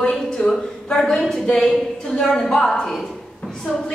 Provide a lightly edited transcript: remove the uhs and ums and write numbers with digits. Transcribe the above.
We're going today to learn about it. So.